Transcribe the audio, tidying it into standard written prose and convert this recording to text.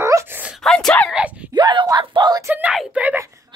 I'm tired of this. You're the one falling tonight, baby.